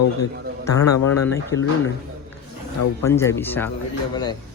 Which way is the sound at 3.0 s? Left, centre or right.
Centre.